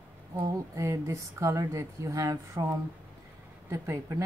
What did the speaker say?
All this color that you have from the paper.